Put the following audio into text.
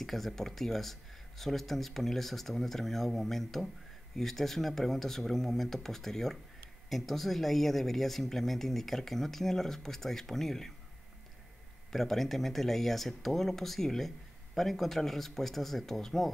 Deportivas solo están disponibles hasta un determinado momento y usted hace una pregunta sobre un momento posterior, entonces la IA debería simplemente indicar que no tiene la respuesta disponible. Pero aparentemente la IA hace todo lo posible para encontrar las respuestas de todos modos.